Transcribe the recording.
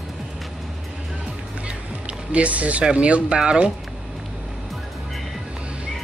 This is her milk bottle.